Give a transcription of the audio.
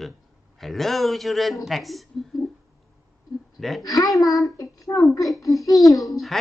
Hello, children. Next. Then. Hi, Mom. It's so good to see you. Hi.